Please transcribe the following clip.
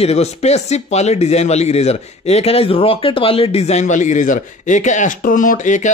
ये देखो स्पेसशिप वाले डिजाइन वाली इरेजर, एक है गाइस रॉकेट वाले डिजाइन वाली इरेजर, एक है एस्ट्रोनॉट, एक है